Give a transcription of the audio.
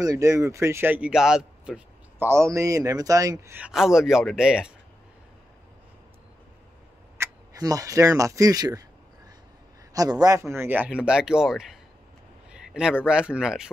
Really do appreciate you guys for following me and everything. I love y'all to death. They're in my future. I have a wrestling ring out here in the backyard. And have a wrestling match.